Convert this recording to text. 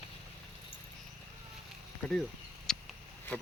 Cut ചെയ്തോ?